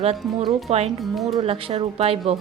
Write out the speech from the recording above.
43.3 ಲಕ್ಷ ರೂಪಾಯಿ.